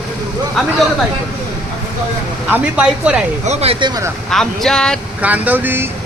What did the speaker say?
आम्ही दोघे बाईकवर, आम्ही बाईकवर आहे. हो, माहिती आहे मला. आमच्या कांदवली.